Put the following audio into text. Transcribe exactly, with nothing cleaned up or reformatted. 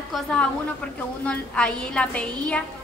Cosas a uno porque uno ahí las veía.